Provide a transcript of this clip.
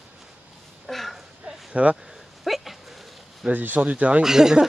Ça va? Oui. Vas-y, sors du terrain.